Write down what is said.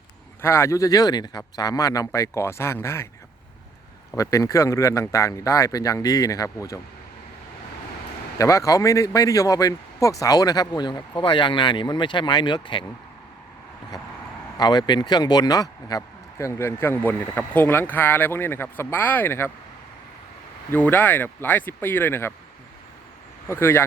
ถ้าอายุเยอะๆนี่นะครับ สามารถนำไปก่อสร้างได้นะครับ เอาไปเป็นเครื่องเรือนต่างๆนี่ได้เป็นอย่างดีนะครับคุณผู้ชม แต่ว่าเขาไม่นิยมเอาเป็นพวกเสานะครับคุณผู้ชมครับเพราะว่ายางนานี่มันไม่ใช่ไม้เนื้อแข็ง นะครับ เอาไปเป็นเครื่องบนเนาะนะครับ เครื่องเรือนเครื่องบนนี่นะครับโครงหลังคาอะไรพวกนี้นะครับ สบายนะครับ อยู่ได้นะหลายสิบปีเลยนะครับ ก็คือยาง